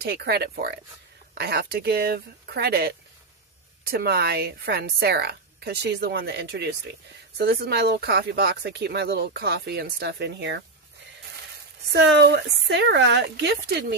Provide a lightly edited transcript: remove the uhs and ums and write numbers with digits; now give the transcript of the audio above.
Take credit for it. I have to give credit to my friend Sarah, because she's the one that introduced me. So this is my little coffee box. I keep my little coffee and stuff in here. So Sarah gifted me